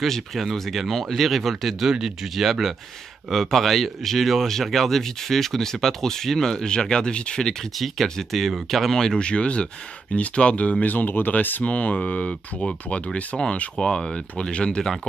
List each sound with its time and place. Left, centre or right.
0.0 s speech: centre
7.7 s speech: centre; by 11.6 s left
11.6 s speech: left